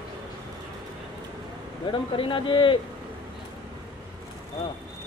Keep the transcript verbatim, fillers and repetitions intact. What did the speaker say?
Madam Kareena ji. हाँ।